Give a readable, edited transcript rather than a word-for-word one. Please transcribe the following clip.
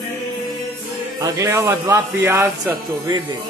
A gle ova dva pijanca tu, vidi.